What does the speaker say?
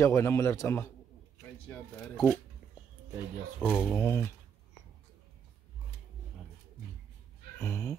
Ya gona mola re tsamaya. Ko. Oh.